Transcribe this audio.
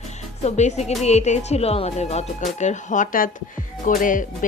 So basically এটাই ছিল আমাদের গতকালকের হঠাৎ করে।